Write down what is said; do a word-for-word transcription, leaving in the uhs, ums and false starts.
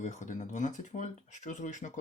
Виходи на дванадцять вольт, що зручно.